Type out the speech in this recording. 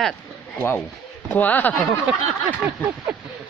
Wow. Wow.